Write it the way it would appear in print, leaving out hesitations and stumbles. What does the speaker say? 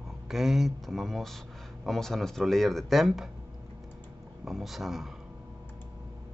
Ok, tomamos, vamos a nuestro layer de temp. Vamos a